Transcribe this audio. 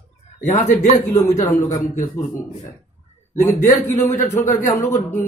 यहाँ से 1.5 किलोमीटर हम लोग का मुकेशपुर है, लेकिन 1.5 किलोमीटर छोड़ करके हम लोग को।